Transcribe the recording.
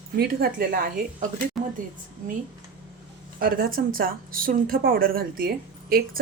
मीठ घातलेलं आहे. अगदी मध्येच मी अर्धा चमचा सुंठ पावडर घालतीये. एक.